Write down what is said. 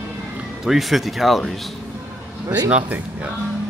350 calories. That's nothing. Yeah.